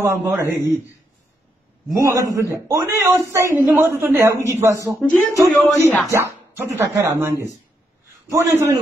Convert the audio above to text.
Wambaula heyi. Mbumwakatutondezya. Oneyo saini njimwakatutondezya kucitwa so. Njiyonya. Ncotutakkali amaanda esu. Mpoonya ncobeni.